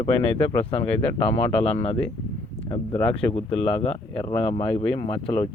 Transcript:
పైన అయితే ప్రస్తుతానికైతే టమాటాలు అన్నది ద్రాక్ష గుత్తుల్లాగా ఎర్రగా మాగిపోయి మచ్చలు.